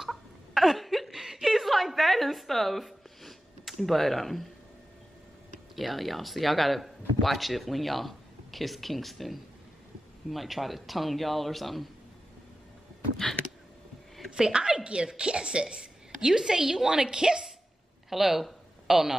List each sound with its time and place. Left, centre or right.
0.0 s a sound: centre
5.8 s speech: centre
14.3 s a woman's voice: centre
18.1 s speech: centre